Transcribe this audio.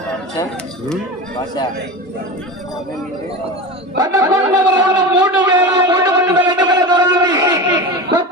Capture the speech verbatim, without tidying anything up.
పదకొండవ రౌండ్ మూడు వేల మూడు వందల అడుగుల దూరాన్ని.